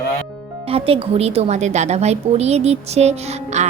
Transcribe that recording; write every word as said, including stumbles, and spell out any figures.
হাতে ঘড়ি তোমাদের দাদাভাই পরিয়ে দিচ্ছে। আর।